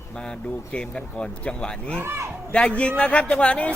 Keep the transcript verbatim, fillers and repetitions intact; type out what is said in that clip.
มาดูเกมกันก่อนจังหวะนี้ ได้ยิงแล้วครับ จังหวะนี้